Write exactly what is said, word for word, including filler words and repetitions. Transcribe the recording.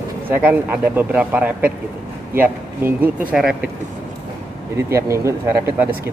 Saya kan ada beberapa rapid gitu. Tiap minggu tuh saya rapid gitu. Jadi tiap minggu saya rapid ada sekitar.